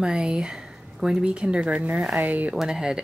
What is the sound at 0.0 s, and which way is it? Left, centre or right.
A woman's voice, centre.